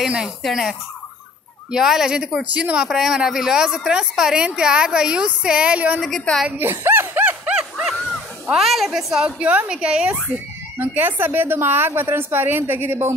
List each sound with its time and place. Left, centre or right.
0.4 s a woman's voice: centre; by 2.8 s right
2.8 s speech: centre
6.3 s a woman's voice: centre
6.6 s a sound: right
7.4 s a sound: right
7.8 s a sound: centre
8.5 s a woman's voice: centre
9.2 s a woman's voice: right
10.8 s a woman's voice: right